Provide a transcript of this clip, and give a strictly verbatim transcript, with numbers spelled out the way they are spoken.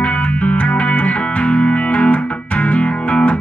(no speech)